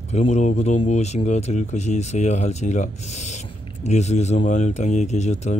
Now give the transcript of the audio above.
그러므로 그도 무엇인가 드릴 것이 있어야 할지니라. 예수께서 만일 땅에 계셨다면.